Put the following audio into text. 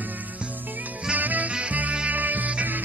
(no speech)